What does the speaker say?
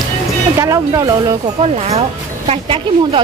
Cái lâu đâu lộ lộ có lão. Phải cái môn đó.